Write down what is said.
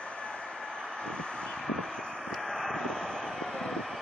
(no speech)